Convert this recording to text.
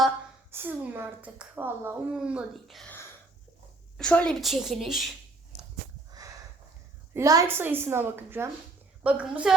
Siz bulun artık. Vallahi umurumda değil. Şöyle bir çekiliş. Like sayısına bakacağım. Bakın bu sefer.